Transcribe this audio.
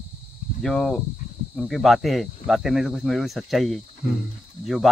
जो उनकी बातें है, बातें में तो कुछ मेरे को सच्चाई है। जो।